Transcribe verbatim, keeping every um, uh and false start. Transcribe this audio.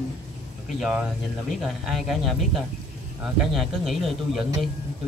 Cái giò nhìn là biết rồi, ai cả nhà biết rồi. À, cả nhà cứ nghĩ là tôi giận đi, tôi.